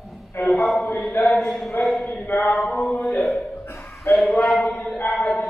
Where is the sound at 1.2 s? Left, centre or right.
Left.